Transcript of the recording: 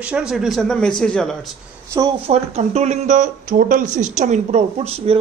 It will send the message alerts. So for controlling the total system input outputs, we are